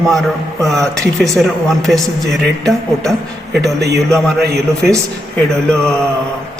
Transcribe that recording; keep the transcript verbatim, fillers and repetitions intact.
আমার থ্রি ফেসের one face যে রেডটা ওটা, এটা হলো ইয়েলো, আমার ইয়েলো ফেস, এটা হলো।